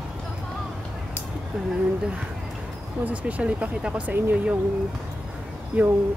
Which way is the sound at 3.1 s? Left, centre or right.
Right.